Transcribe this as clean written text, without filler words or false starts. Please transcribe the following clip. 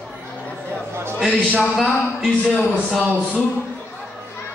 Erişan'dan 100 euro sağ olsun.